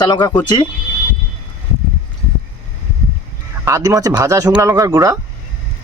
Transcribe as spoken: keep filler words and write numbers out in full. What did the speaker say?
লঙ্কা কুচি, আর দিব হচ্ছে ভাজা শুকনো লঙ্কার গুঁড়া।